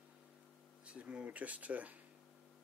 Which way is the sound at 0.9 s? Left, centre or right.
Right.